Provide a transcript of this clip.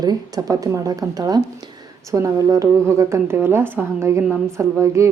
ರೀ ಚಪಾತಿ ಮಾಡಕ್ಕಂತಾಳ. ಸೊ ನಾವೆಲ್ಲರೂ ಹೋಗಕ್ಕಂತೀವಲ್ಲ, ಸೊ ಹಾಗಾಗಿ ನಮ್ಮ ಸಲುವಾಗಿ.